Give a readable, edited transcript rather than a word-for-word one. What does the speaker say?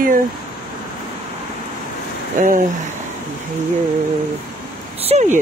Все.